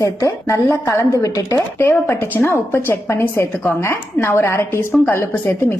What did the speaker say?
சேர்த்து நல்லா கலந்து விட்டுட்டு தேவைப்பட்டுச்சுன்னா உப்பு செக் பண்ணி சேர்த்துக்கோங்க. நான் ஒரு அரை டீஸ்பூன் கல்லுப்பு சேர்த்து மிக்ஸ்.